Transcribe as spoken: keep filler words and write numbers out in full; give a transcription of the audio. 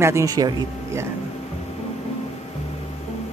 Natin yung share it. Yan.